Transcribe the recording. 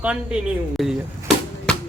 Continue.